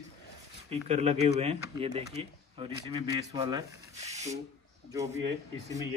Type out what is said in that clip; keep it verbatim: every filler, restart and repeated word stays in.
Speaker लगे हुए हैं, ये देखिए, और इसी में बेस वाला है, तो जो भी है इसी में।